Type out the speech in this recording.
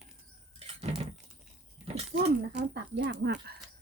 ส้มนะคะ ตักยากมาก